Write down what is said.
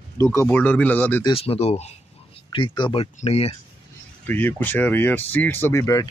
दो cup holder भी लगा देते इसमें तो ठीक था, बट नहीं है। तो ये कुछ है रियर सीट्स। अभी बैठ।